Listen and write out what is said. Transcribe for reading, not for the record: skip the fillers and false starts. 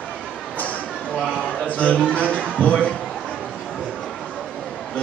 Wow, that's The magic boy.